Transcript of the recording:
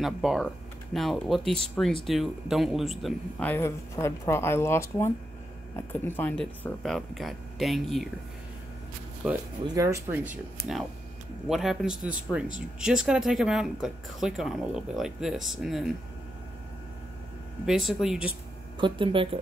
A bar. Now, what these springs do, don't lose them. I lost one. I couldn't find it for about a god dang year. But we've got our springs here. Now, what happens to the springs? You just got to take them out and like click on them a little bit like this, and then basically you just put them back.